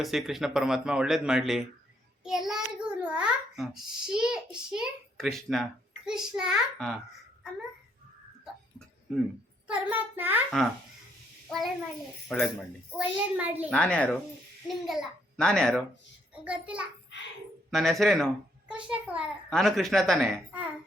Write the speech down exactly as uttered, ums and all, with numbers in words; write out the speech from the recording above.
ಶ್ರೀಕೃಷ್ಣ ಪರಮಾತ್ಮ ಒಳ್ಳೇದು ಮಾಡಲಿ. ಎಲ್ಲರಿಗೂ ಹ್ಮ್. ಶ್ರೀ ಶ್ರೀ ಕೃಷ್ಣ. ಕೃಷ್ಣ. ಹಾಂ. ಅಮ್ಮ. ಹ್ಞೂ. ಪರಮಾತ್ಮ ಹಾಂ. ಒಳ್ಳೇದ್ ಮಾಡ್ಲಿ. ಒಳ್ಳೇದು ಮಾಡಲಿ. ಒಳ್ಳೇದ್ ಮಾಡ್ಲಿ. ನಾನು ಯಾರು? ನಿಮ್ಗೆಲ್ಲ. ನಾನು ಯಾರು? ಗೊತ್ತಿಲ್ಲ. ನನ್ನ ಹೆಸರೇನು? ಕೃಷ್ಣ ಕುಮಾರ. ನಾನು ಕೃಷ್ಣ ತಾನೇ? ಹಾ.